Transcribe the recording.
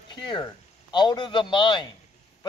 Disappeared out of the mine.